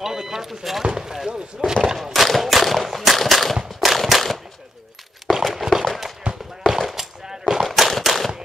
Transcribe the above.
All the carp was gone? No, the snow was gone.